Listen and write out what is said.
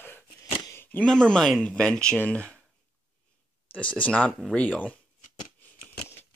You remember my invention? This is not real.